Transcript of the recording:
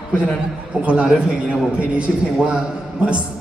เพราะฉะนั้นผมขอลาด้วยเพลงนี้นะผมเพลงนี้ชื่อเพลงว่า Must.